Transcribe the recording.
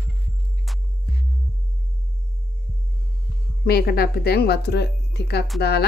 මේකට අපි දැන් වතුර ටිකක් දාලා.